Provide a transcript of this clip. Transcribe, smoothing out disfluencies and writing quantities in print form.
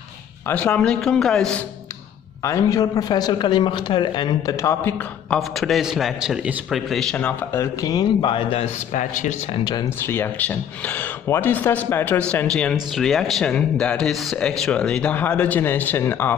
Assalamu alaikum guys, I am your Professor Kaleem Akhtar and the topic of today's lecture is preparation of alkene by the Spathier-Sanders reaction. What is the Spathier-Sanders reaction? That is actually the halogenation of